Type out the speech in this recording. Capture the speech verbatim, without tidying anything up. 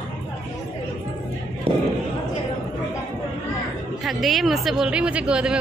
थक गई है, मुझसे बोल रही मुझे गोद में।